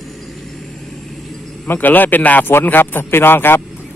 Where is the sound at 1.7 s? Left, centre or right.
Left.